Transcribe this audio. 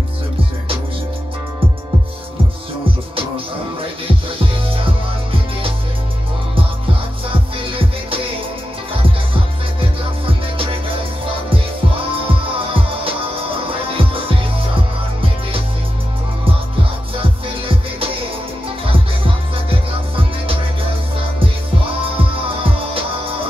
Концепция грузит, но все уже в прошлом. I'm ready to dish someone medicine. Clouds I feel everything. Fuck the cops with the glocks on the triggers. Fuck this war. I'm ready to dish someone medicine. Clouds I feel everything. Fuck the cops with the glocks on the triggers. Fuck this war.